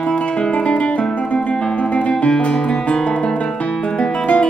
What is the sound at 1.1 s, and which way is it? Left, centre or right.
Music, left.